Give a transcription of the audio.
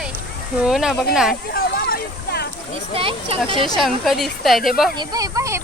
हो ना, बघ ना. अक्षय, शंख दिसताय ते बघ. हे बघ, हे बघ, हे.